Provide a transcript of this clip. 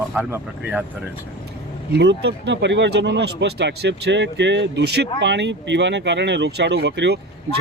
હાલમાં પ્રક્રિયા હાથ ધરેલ છે. મૃતકના પરિવારજનોનો સ્પષ્ટ આક્ષેપ છે કે દૂષિત પાણી પીવાને કારણે રોગચાળો વકર્યો.